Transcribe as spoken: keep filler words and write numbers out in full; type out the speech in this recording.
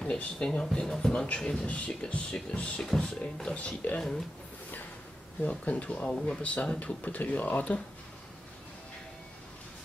This is Daniel Daniel from Trade six six six eight dot C N. Welcome to our website to put your order.